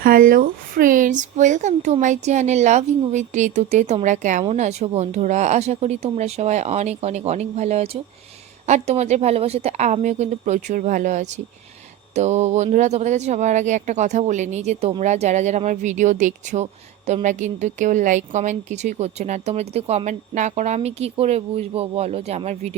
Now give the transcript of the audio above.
Hello friends, welcome to my channel Loving with ঋতুতে। তোমরা কেমন আছো বন্ধুরা? আশা করি তোমরা সবাই অনেক অনেক অনেক ভালো আছো। আর তোমাদের ভালোবাসাতে আমিও কিন্তু প্রচুর ভালো আছি। তো বন্ধুরা, তোমাদের কাছে সবার আগে একটা কথা বলে নিই যে তোমরা যারা যারা আমার ভিডিও দেখছো, তোমরা কিন্তু কেউ লাইক কমেন্ট কিছুই করছো না। আর তোমরা যদি কমেন্ট না করো, আমি কি করে বুঝবো বলো যে আমার ভিডিও